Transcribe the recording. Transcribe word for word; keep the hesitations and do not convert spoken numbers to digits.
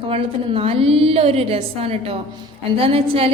വെള്ളത്തിന് നല്ലൊരു രസമാണ് കേട്ടോ. എന്താണെന്ന് വെച്ചാൽ.